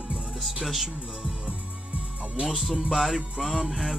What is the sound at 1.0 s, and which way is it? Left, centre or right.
Speech, centre.